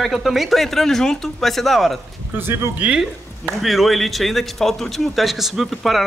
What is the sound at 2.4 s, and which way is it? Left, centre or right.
Speech, right.